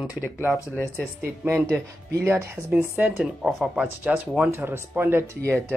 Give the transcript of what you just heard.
To the club's latest statement, Billiat has been sent an offer but just won't responded yet.